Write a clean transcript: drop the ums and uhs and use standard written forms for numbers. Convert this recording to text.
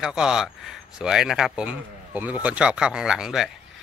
เขาก็สวยนะครับผมเป็นคนชอบเข้าข้างหลังด้วย